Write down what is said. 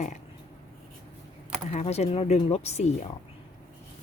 8 นะคะ เพราะฉะนั้นเราดึงลบ4ออก